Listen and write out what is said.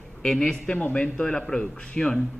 En este momento de la producción.